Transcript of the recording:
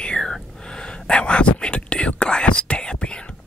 Here that wants me to do glass tapping.